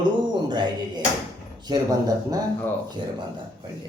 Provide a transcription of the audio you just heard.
पडून राहिलेले आहे. शेरबंदात ना? हो. शेरबंदात पडले.